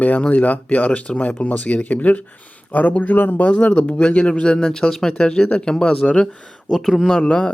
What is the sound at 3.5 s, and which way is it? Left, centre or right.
Speech, left.